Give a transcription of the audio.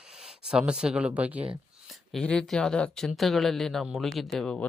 ಸಮಸ್ಯೆಗಳ ಬಗ್ಗೆ, ಈ ರೀತಿಯಾದ ಚಿಂತೆಗಳಲ್ಲಿ ನಾವು ಮುಳುಗಿದ್ದೇವೆ.